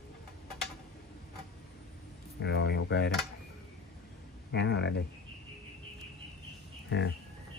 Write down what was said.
Rồi ok đó, ngắn lại đi ha.